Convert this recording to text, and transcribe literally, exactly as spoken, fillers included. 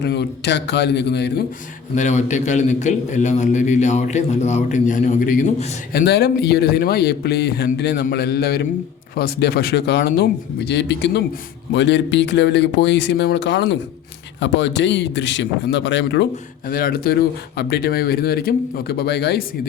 ഒറ്റക്കാലിൽ നിൽക്കുന്നതായിരുന്നു. എന്തായാലും ഒറ്റക്കാലിൽ നിൽക്കൽ എല്ലാം നല്ല രീതിയിലാവട്ടെ, നല്ലതാവട്ടെ എന്ന് ഞാനും ആഗ്രഹിക്കുന്നു. എന്തായാലും ഈ ഒരു സിനിമ ഏപ്രിൽ രണ്ടിനെ നമ്മളെല്ലാവരും first day first show കാണുന്നു, വിജയിപ്പിക്കുന്നു. വലിയൊരു പീക്ക് ലെവലിലേക്ക് പോയി ഈ സിനിമ നമ്മൾ കാണുന്നു. അപ്പോൾ ജയ് ദൃശ്യം എന്നാ പറയാൻ പറ്റുള്ളൂ. എന്തായാലും അടുത്തൊരു അപ്ഡേറ്റുമായി വരുന്നതായിരിക്കും. Okay, bye guys. ഇത്.